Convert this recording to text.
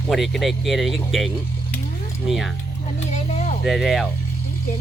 งวดนี้ก็ได้เกได้เก่งๆเนี่ย วันนี้ได้แล้ว ได้แล้ว เจ๋ง